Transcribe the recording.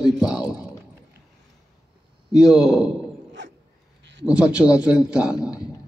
Di Paolo. Io lo faccio da 30 anni.